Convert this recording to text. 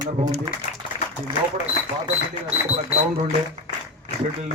సందర్భం ఉంది. ఈ లోపల పాత బిల్డింగ్ లోపల గ్రౌండ్ ఉండే షటిల్.